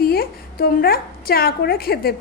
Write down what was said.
দিয়ে তোমরা চা করে খেতে।